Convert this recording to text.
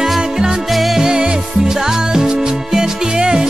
Grande ciudad que tiene.